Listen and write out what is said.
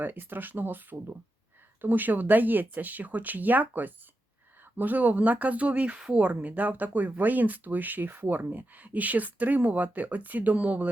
І страшного суду. Тому що вдається ще хоч якось, можливо, в наказовій формі, да, в такій воїнствуючій формі, і ще стримувати оці домовленості.